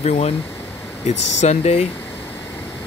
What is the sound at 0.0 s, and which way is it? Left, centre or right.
Speech, left.